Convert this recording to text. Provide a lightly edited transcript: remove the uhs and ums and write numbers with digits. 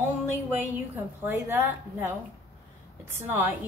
Only way you can play that? No, it's not.